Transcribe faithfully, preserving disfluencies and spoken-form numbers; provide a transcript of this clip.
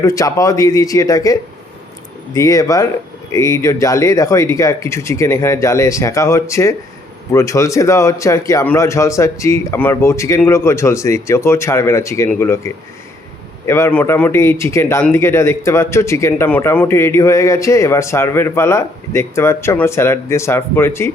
একটু চাপাও দিয়ে দিয়েছি এটাকে। দিয়ে এবার এই যে জালে দেখো, এইদিকে আর কিছু চিকেন এখানে জালে সেঁকা হচ্ছে, পুরো ঝলসে দেওয়া হচ্ছে আর কি। আমরাও ঝলসাচ্ছি, আমার বউ চিকেনগুলোকেও ঝলসে দিচ্ছে, ওকেও ছাড়বে না চিকেনগুলোকে। এবার মোটামুটি এই চিকেন ডান দিকে যা দেখতে পাচ্ছ, চিকেনটা মোটামুটি রেডি হয়ে গেছে। এবার সার্ভের পালা। দেখতে পাচ্ছ আমরা স্যালাড দিয়ে সার্ভ করেছি।